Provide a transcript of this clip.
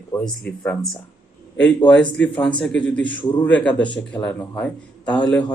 Wesley Franca. এই Wesley ফ্রান্সাকে যদি শুরুর একাদশে খেলানো হয় তাহলে।